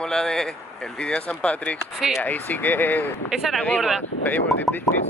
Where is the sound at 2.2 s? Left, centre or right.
Left.